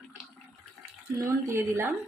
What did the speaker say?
নুন দিয়ে দিলাম।